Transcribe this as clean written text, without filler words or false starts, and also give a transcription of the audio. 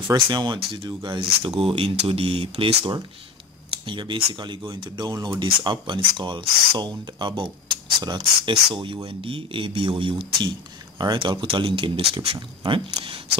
The first thing I want you to do, guys, is to go into the Play Store, and you're basically going to download this app, and it's called Soundabout. So that's Soundabout. Alright, I'll put a link in the description. Alright, so